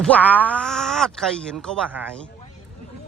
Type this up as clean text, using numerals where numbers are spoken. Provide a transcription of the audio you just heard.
ว้าดใครเห็นก็ว่าหาย